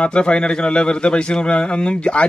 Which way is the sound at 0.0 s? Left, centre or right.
Left.